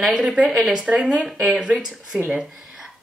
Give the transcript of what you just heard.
Nail Repair, el Straightening Rich Filler.